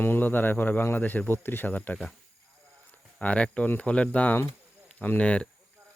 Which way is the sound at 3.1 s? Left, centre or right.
Centre.